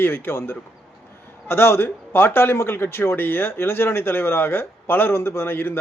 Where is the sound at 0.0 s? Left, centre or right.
Left.